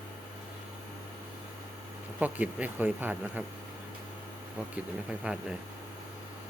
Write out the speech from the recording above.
หลวงพ่อกิจไม่เคยพลาดนะครับ หลวงพ่อกิจไม่ค่อยพลาดเลย